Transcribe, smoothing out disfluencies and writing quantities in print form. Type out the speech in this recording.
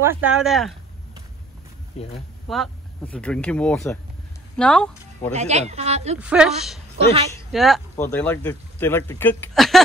What's down there? Yeah. What? That's the drinking water. No? What is it then? Fish. Fish. Yeah. Well, they like to cook.